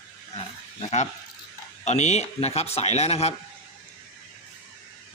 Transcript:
นะครับ ตอนนี้นะครับใสแล้วนะครับ